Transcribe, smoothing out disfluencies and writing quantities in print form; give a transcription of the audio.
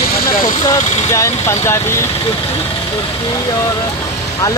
कितना खूबसूरत डिजाइन पंजाबी कुर्ती और।